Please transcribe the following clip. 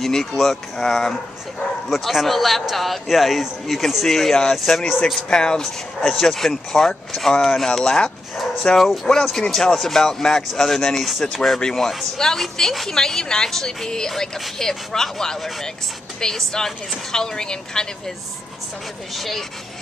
Unique look. Looks kind of also a lap dog. Yeah, you can see 76 pounds has just been parked on a lap. So what else can you tell us about Max other than he sits wherever he wants? Well, we think he might even actually be like a pit Rottweiler mix based on his coloring and kind of some of his shape.